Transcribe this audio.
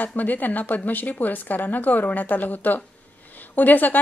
मध्ये त्यांना पद्मश्री पुरस्कारानं गौरवण्यात आलं होतं. उद्या सकाळी.